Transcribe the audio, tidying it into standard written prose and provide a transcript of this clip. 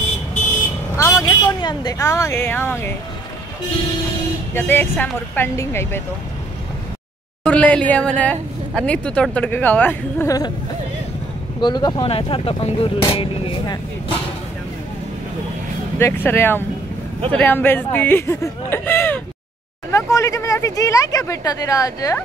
आवांगे, कोनी आंदे, आवांगे, आवांगे। जब एक सेम और पेंडिंग है बे तो। अंगूर ले लिया मैंने, और नीतू तोड़ तोड़ के खावा। गोलू का फोन आया था तो अंगूर ले लिए हैं। देख सरेआम, सरेआम बेइज्जती। मैं कॉलेज में जाती, जी लाग गया बेटा तेरा आज?